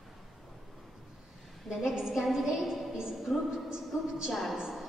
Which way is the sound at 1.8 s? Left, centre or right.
Centre.